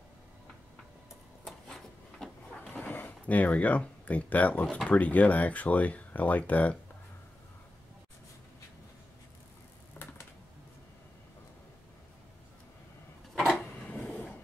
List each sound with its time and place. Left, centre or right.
1.4 s printer: centre
2.7 s speech: left
13.3 s a sound: centre